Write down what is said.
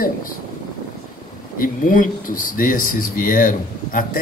E muitos desses vieram até